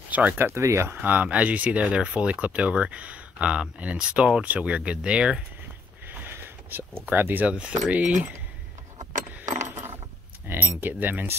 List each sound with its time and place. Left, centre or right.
0.1 s speech: right
0.6 s speech: right
0.9 s speech: right
6.1 s a sound: right
7.1 s speech: right
7.4 s speech: centre
9.7 s coin: right
10.4 s keys jangling: right